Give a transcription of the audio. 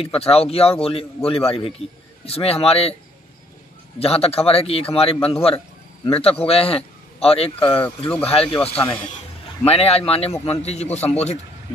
पथराव किया और गोलीबारी भी की। इसमें हमारे जहां तक खबर है कि एक हमारे बंधुवर मृतक हो गए हैं और एक कुछ लोग घायल की अवस्था में हैं। मैंने आज माननीय मुख्यमंत्री जी को संबोधित।